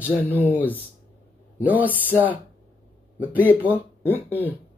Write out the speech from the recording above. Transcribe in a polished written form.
Jah knows. No, sir. My people.